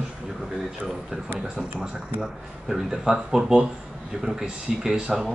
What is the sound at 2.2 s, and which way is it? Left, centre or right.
Speech, centre.